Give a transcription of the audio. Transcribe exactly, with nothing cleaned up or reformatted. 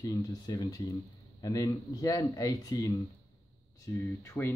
to seventeen, and then here in eighteen to twenty.